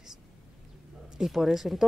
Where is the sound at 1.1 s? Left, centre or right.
Centre.